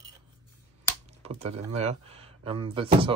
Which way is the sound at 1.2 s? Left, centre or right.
Centre.